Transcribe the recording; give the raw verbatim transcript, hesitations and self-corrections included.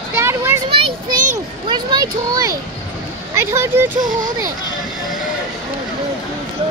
Dad, where's my thing? Where's my toy? I told you to hold it.